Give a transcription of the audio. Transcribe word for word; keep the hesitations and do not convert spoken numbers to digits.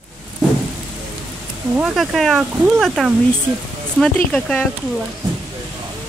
О, какая акула там висит. Смотри, какая акула.